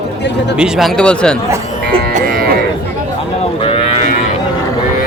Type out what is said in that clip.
20 ভাঙতে বলছেন।